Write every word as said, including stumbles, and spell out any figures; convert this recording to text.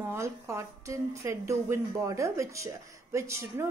Small cotton thread woven border which which you know.